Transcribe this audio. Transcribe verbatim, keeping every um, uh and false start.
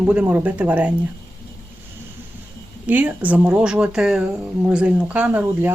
Будемо робити варення і заморожувати морозильну камеру для.